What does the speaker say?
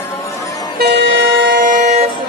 (no speech)